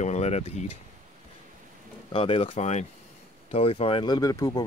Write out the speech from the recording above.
Don't want to let out the heat. Oh, they look fine. Totally fine. A little bit of poop over.